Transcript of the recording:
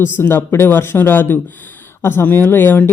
చూస్తుంది. అప్పుడే వర్షం రాదు. ఆ సమయంలో ఏమండి?